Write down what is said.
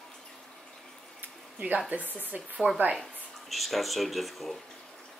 You got this, just like 4 bites. It just got so difficult.